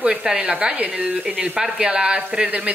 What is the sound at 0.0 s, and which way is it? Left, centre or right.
A woman's voice, centre.